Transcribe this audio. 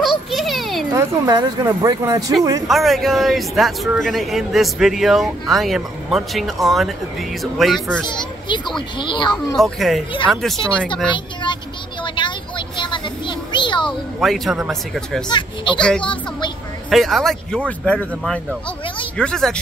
Broken. That don't matter. It's going to break when I chew it. All right, guys, that's where we're going to end this video. I am munching on these wafers. Munching? He's going ham. Okay, I'm destroying them. He's already finished the My Hero Academia, and now he's going ham on the Sanrio. Why are you telling them my secrets, Chris? He just loves some wafers. Hey, I like yours better than mine, though. Oh, really? Yours is actually